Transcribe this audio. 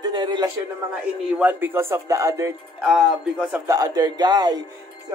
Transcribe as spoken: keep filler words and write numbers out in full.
Ito na yung relasyon ng mga iniwan because of the other uh, because of the other guy.